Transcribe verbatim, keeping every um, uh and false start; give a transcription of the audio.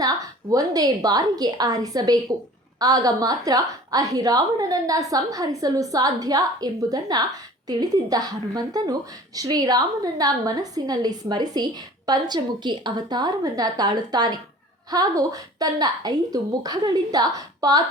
ಒಂದೇ ಬಾರಿಗೆ ಆರಿಸಬೇಕು. ಆಗ ಮಾತ್ರ ಅಹಿರಾವಣನನ್ನ ಸಂಹರಿಸಲು ಸಾಧ್ಯ ಎಂಬುದನ್ನು ತಿಳಿದಿದ್ದ ಹನುಮಂತನು ಶ್ರೀರಾಮನನ್ನ ಮನಸ್ಸಿನಲ್ಲಿ ಸ್ಮರಿಸಿ ಪಂಚಮುಖಿ ಅವತಾರವನ್ನ ತಾಳುತ್ತಾನೆ ಹಾಗೂ ತನ್ನ ಐದು ಮುಖಗಳಿಂದ ಪಾತ.